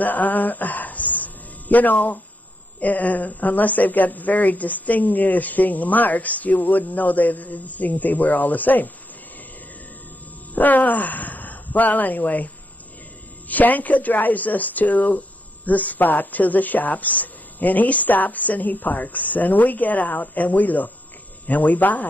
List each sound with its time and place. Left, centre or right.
0.0 s a sound: left
2.8 s speech: left
10.5 s speech: left
13.5 s speech: left